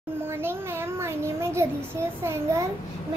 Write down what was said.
Good morning ma'am, my name is Aditya Sengar.